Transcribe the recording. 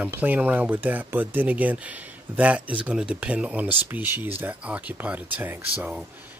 I'm playing around with that, but then again, that is going to depend on the species that occupy the tank. So